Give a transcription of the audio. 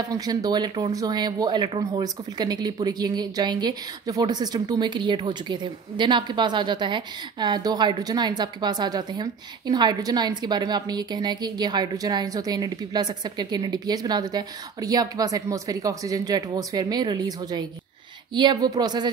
Function दो electrons जो हैं वो इलेक्ट्रॉन होल्स को फिल करने के लिए पूरे किए जाएंगे जो फोटोसिस्टम 2 में क्रिएट हो चुके थे। Then आपके पास आ जाता है दो हाइड्रोजन आयंस आपके पास आ जाते हैं। इन हाइड्रोजन आयंस के बारे में आपने ये कहना है कि ये हाइड्रोजन आयंस होते हैं, NADP+ accept करके NADPH बना देता है और ये आपके पास एटमॉस्फेरिक ऑक्सीजन जो एटमॉस्फेयर में रिलीज हो जाएगी। ये अब वो प्रोसेस है।